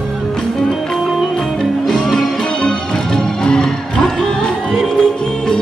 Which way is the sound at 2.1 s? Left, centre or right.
Centre.